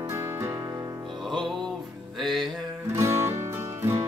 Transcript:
Over there.